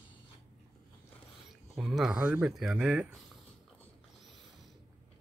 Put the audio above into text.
こんなん初めてやね。